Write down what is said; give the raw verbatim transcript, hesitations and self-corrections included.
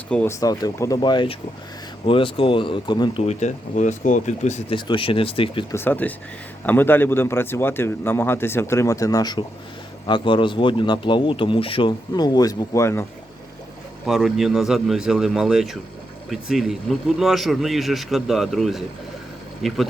Обов'язково ставте вподобаєчку, обов'язково коментуйте, обов'язково підписуйтесь, хто ще не встиг підписатись. А ми далі будемо працювати, намагатися втримати нашу акварозводню на плаву, тому що, ну ось буквально пару днів назад ми взяли малечу піцилій. Ну, ну а що ж, ну їх же шкода, друзі. Їх потрібно.